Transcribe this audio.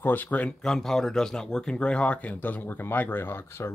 Of course, gunpowder does not work in Greyhawk, and it doesn't work in my Greyhawk, so I